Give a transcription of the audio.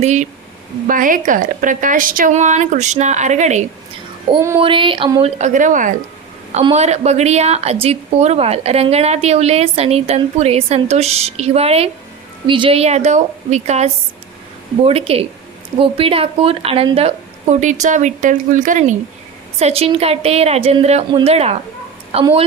Bahekar, Prakash Chavan, Krishna Argade, Om More, Amol Agarwal, Amar Bagdia, Ajit Porwal, Ranganath Yewale, Sunny Tanpure, Santosh Hiwale, Vijay Yadav, Vikas Bodke, Gopi Thakur, Anand Koticha, Vitthal Kulkarni, Sachin Kate, Rajendra Mundada, Amol.